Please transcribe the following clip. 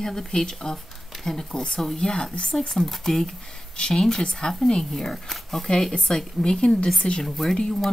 Have the Page of Pentacles. So yeah, this is like some big changes happening here. Okay, it's like making a decision. Where do you want